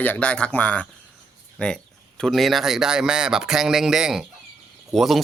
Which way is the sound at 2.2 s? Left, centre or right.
Centre.